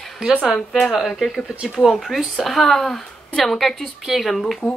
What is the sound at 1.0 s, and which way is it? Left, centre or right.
Speech, centre.